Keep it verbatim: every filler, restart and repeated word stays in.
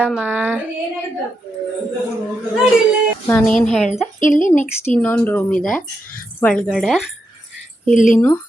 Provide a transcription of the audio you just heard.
ನಾನೇನು ಹೇಳಿದೆ, ಇಲ್ಲಿ ನೆಕ್ಸ್ಟ್ ಇನ್ನೊಂದು ರೂಮ್ ಇದೆ ಒಳಗಡೆ. ಇಲ್ಲಿನೂ.